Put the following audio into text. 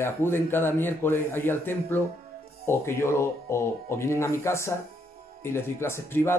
Acuden cada miércoles allí al templo, o que o vienen a mi casa y les doy clases privadas.